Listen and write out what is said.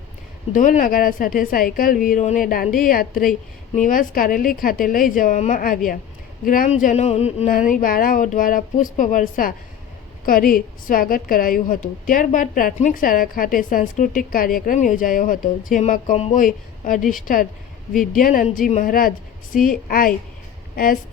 ઢોલ નગારા સાથે સાયકલ વીરોને દાંડી યાત્રી નિવાસ કારેલી ખાતે લઈ જવામાં આવ્યા. ગ્રામજનો, નાની બાળાઓ દ્વારા પુષ્પવર્ષા કરી સ્વાગત કરાયું હતું. ત્યારબાદ પ્રાથમિક શાળા ખાતે સાંસ્કૃતિક કાર્યક્રમ યોજાયો હતો, જેમાં કંબોઈ અધિષ્ઠાતા વિદ્યાનંદજી મહારાજ, CIS.